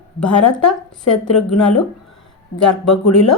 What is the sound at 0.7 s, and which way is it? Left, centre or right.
Speech, centre.